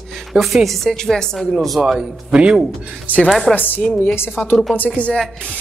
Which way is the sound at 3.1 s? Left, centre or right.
Left.